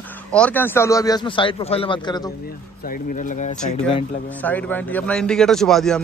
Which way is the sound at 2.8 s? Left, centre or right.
Left.